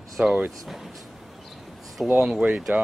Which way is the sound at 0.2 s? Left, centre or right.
Right.